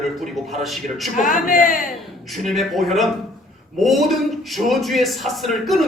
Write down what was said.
뿌리고 바르시기를 축복합니다. 아멘. 주님의 보혈은 모든 저주의 사슬을 끊은.